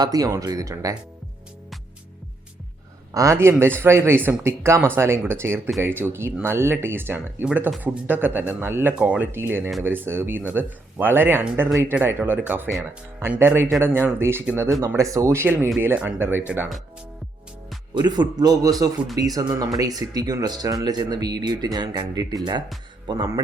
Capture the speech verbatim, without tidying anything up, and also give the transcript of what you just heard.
ചപ്പാത്തി order ചെയ്തിട്ടുണ്ടേ. ആദ്യം veg fried റൈസും ടിക്ക മസാലയും കൂടെ ചേർത്ത് കഴിച്ച് നോക്കി. നല്ല ടേസ്റ്റാണ്. ഇവിടുത്തെ ഫുഡൊക്കെ തന്നെ നല്ല ക്വാളിറ്റിയിൽ തന്നെയാണ് ഇവർ സെർവ് ചെയ്യുന്നത്. വളരെ അണ്ടർ റേറ്റഡ് ആയിട്ടുള്ള ഒരു കഫേയാണ്. അണ്ടർ റേറ്റഡ് ഞാൻ ഉദ്ദേശിക്കുന്നത് നമ്മുടെ സോഷ്യൽ മീഡിയയിൽ അണ്ടർ റേറ്റഡ് ആണ്. ഒരു ഫുഡ് ബ്ലോഗേഴ്സോ ഫുഡ് ബീസോ ഒന്നും നമ്മുടെ ഈ സിറ്റി ക്യൂൻ റെസ്റ്റോറൻറ്റിൽ ചെന്ന് വീഡിയോ ഇട്ട് ഞാൻ കണ്ടിട്ടില്ല. അപ്പോൾ നമ്മുടെ.